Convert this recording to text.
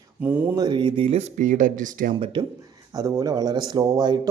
മൂന്ന് രീതിയിൽ speed adjust ചെയ്യാൻ പറ്റും. അതുപോലെ വളരെ സ്ലോ ആയിട്ടോ.